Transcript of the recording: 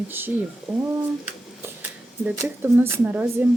Мечів. О, для тих, хто в нас наразі.